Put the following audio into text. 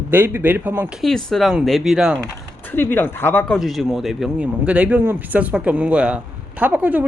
내비 매립하면 케이스랑 내비랑 트립이랑 다 바꿔주지 뭐. 내비 형님은. 그러니까 내비 형님은 비쌀 수밖에 없는 거야. 다 바꿔줘.